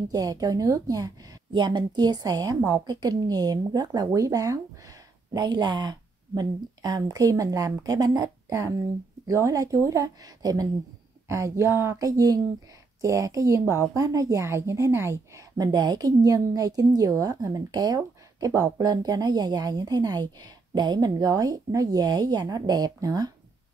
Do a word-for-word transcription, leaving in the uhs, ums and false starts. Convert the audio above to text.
Chè trôi nước nha. Và mình chia sẻ một cái kinh nghiệm rất là quý báu. Đây là mình à, khi mình làm cái bánh ít à, gói lá chuối đó thì mình à, do cái viên chè, cái viên bột á, nó dài như thế này, mình để cái nhân ngay chính giữa rồi mình kéo cái bột lên cho nó dài dài như thế này để mình gói nó dễ và nó đẹp nữa.